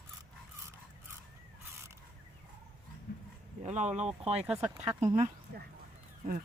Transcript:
เดี๋ยวเราคอยเขาสักพักนึงนะ